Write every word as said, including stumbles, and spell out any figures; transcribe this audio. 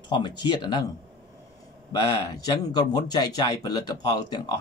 ធម្មជាតិអាហ្នឹង។ បាទ អញ្ចឹងក្រុមហ៊ុនចែកចាយផលិតផលទាំងអស់។